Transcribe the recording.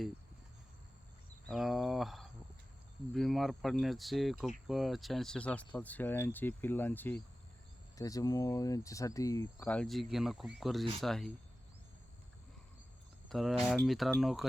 बिमार पडण्याचे खूप चान्सेस असतात शेळ्यांची, पिल्लांची. त्याच्यामुळं यांच्यासाठी काळजी घेणं खूप गरजेचं आहे. तर मित्रांनो.